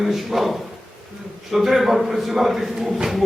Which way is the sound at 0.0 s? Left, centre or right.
Centre.